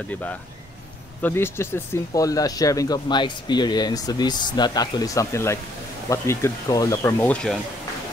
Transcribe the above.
Diba? So this is just a simple sharing of my experience. So this is not actually something like what we could call a promotion.